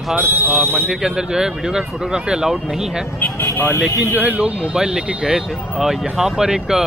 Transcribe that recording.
बाहर मंदिर के अंदर जो है videography photography allowed नहीं है, लेकिन जो है लोग मोबाइल लेके गए थे। यहाँ पर एक